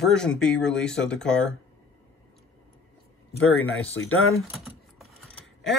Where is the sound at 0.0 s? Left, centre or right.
Centre.